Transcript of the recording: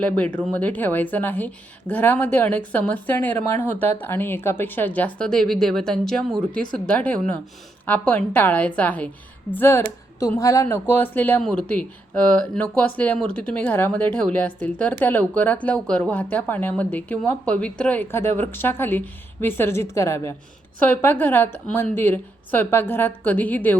बेडरूममध्ये ठेवायचं नाही. घरामध्ये अनेक समस्या निर्माण होतात आणि एकापेक्षा जास्त देवी देवतांच्या मूर्तीसुद्धा ठेवणं आपण टाळायचं आहे. जर तुम्हाला नको असलेल्या मूर्ती तुम्ही घरामध्ये ठेवल्या असतील तर त्या लवकरात लवकर वाहत्या पाण्यामध्ये किंवा पवित्र एखाद्या वृक्षाखाली विसर्जित कराव्या. स्वयंपाकघरात मंदिर, स्वयंपाकघरात कधीही देव.